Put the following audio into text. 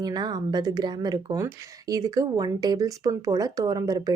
50 gram இருக்கும். இதுக்கு 1 table spoon போல் துவரம்பருப்பு.